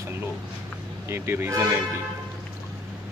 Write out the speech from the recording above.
లో ఏంటి రీజన్ ఏంటి?